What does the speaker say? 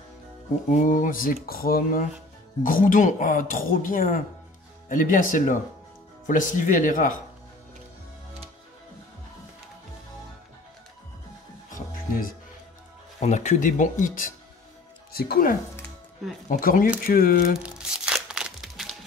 Oh oh, Zekrom. Groudon, oh, trop bien. Elle est bien celle-là. Faut la sliver, elle est rare. Oh punaise. On a que des bons hits. C'est cool, hein? Ouais. Encore mieux que...